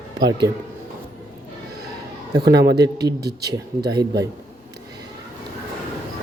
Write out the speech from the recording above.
পার্কে। এখন আমাদের ট্রিট দিচ্ছে জাহিদ ভাই।